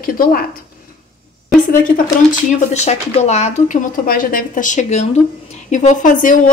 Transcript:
Aqui do lado. Esse daqui tá prontinho, eu vou deixar aqui do lado, que o motoboy já deve estar chegando. E vou fazer o